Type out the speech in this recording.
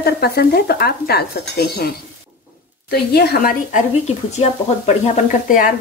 अगर पसंद है तो आप डाल सकते हैं। तो ये हमारी अरवी की भुजिया बहुत बढ़िया बनकर तैयार।